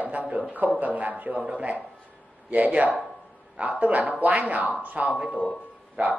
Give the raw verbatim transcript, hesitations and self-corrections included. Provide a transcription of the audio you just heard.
Tăng trưởng, không cần làm siêu âm Doppler. Dễ chưa? Đó, tức là nó quá nhỏ so với tuổi. Rồi.